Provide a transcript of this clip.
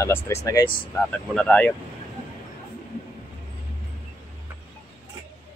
Alas 3 na guys, latag muna tayo.